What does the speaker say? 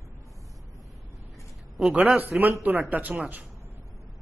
હું ઘણા શ્રીમંતોના ટચમાં છું.